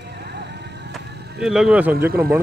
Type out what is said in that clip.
اے لگ ویسن جکروں بن۔